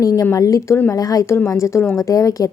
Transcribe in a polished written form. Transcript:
நீங்கள் மல்லித்தூள், மிளகாய்த்தூள், மஞ்சத்தூள் உங்கள் தேவைக்கு.